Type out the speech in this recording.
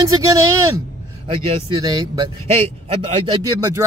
When's it gonna end? I guess it ain't, but hey, I did my drive.